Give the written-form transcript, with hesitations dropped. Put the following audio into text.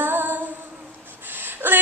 Love.